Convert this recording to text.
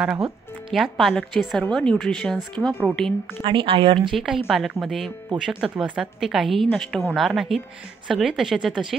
आहोत. यात पालकचे सर्व न्यूट्रिशन्स किंवा प्रोटीन आणि आयर्न जे काही पालकमध्ये पोषक तत्व असतात ते काहीही नष्ट होणार नाहीत, सगळे तसेचे तसे.